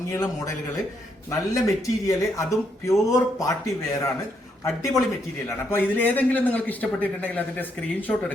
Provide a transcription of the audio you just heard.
ഭംഗിയുള്ള മോഡലുകൾ, നല്ല മെറ്റീരിയൽ, അതും pure party wear ആണ്, അടിപൊളി മെറ്റീരിയലാണ്. അപ്പോൾ ഇതിലേതെങ്കിലും നിങ്ങൾക്ക് ഇഷ്ടപ്പെട്ടിട്ടുണ്ടെങ്കിൽ അതിന്റെ സ്ക്രീൻഷോട്ട്.